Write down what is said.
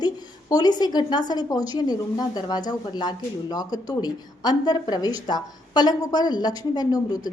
પોલીસે ઘટનાસ્થળે પહોંચી અને રૂમના દરવાજા ઉપર લાગેલું લોક તોડી અંદર પ્રવેશતા પલંગ ઉપર લક્ષ્મીબેનનો મૃતદેહ.